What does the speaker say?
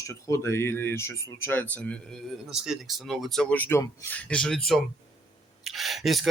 Отхода или щось случається, наследник становится вождем і жрецом. І